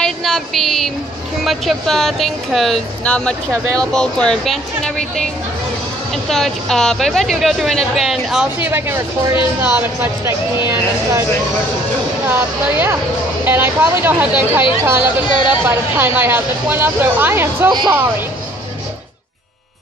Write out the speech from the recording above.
Might not be too much of a thing because not much available for events and everything and such. But if I do go to an event, I'll see if I can record it as much as I can and such. So yeah. And I probably don't have the Kaiyukan episode up by the time I have this one up, so I am so sorry.